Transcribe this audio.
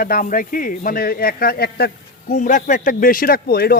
দাম রাখি, মানে একটা একটা কম রাখবো, একটা বেশি রাখবো, এটা।